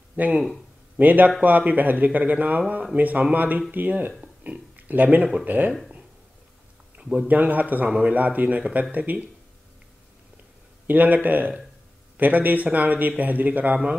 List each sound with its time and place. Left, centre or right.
0.1 s speech: right
7.0 s a sound: centre
7.2 s speech: right
10.9 s speech: right